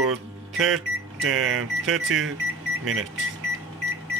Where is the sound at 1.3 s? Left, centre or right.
Right.